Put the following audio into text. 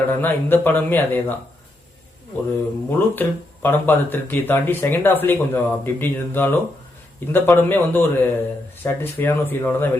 இந்த படமே அதே தான். ஒரு முழு படம் பார்த்த திருப்தியை தாண்டி செகண்ட் ஹாஃப்லேயே கொஞ்சம் அப்படி இப்படி இருந்தாலும் இந்த படமே வந்து ஒரு சாட்டிஸ்ஃபையான ஃபீலோட தான்.